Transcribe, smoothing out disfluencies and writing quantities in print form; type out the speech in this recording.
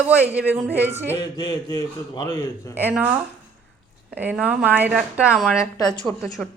এই যে বেগুন ভেজেছি। দে দে দে, তো ভালোই হয়েছে। এ নাও, এ নাও, মায়ের একটা আমার একটা, ছোট্ট ছোট্ট।